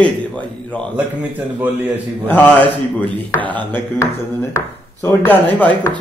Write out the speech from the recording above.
दे भाई राग। लख्मीचंद बोली ऐसी बोली। हाँ, ऐसी बोली। हाँ, लख्मीचंद ने छोड़ा नहीं भाई कुछ।